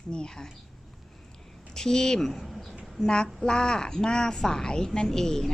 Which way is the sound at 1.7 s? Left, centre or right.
Centre.